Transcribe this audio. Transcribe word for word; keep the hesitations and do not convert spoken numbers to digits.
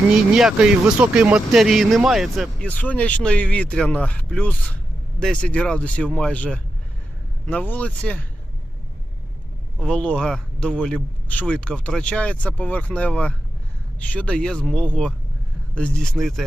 Ні, ніякої високої матерії немає. Це і сонячно, і вітряно, плюс десять градусів майже на вулиці. Волога доволі швидко втрачається поверхнева, що дає змогу здійснити.